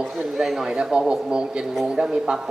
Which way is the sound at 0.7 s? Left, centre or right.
Centre.